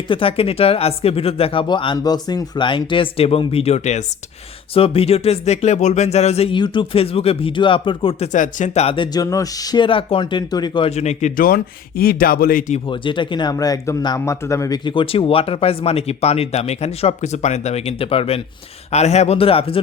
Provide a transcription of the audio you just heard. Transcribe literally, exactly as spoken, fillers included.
দেখতে থাকেন। এটার আজকে ভিডিও দেখাবো unboxing, flying test এবং video test. So video test দেখলে বলবেন, যারা ওই যে ইউটিউব ফেসবুকে ভিডিও আপলোড করতে চাচ্ছেন তাদের জন্য সেরা কন্টেন্ট তৈরি করার জন্য একটি drone E double eight Evo, যেটা কিনা আমরা একদম নামমাত্র দামে বিক্রি করছি। ওয়াটার প্রাইস মানে কি পানির দাম, এখানে সব কিছু পানির দামে কিনতে পারবেন। আর হ্যাঁ বন্ধুরা, আপনি যদি